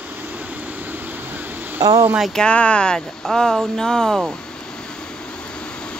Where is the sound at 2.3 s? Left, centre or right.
Centre.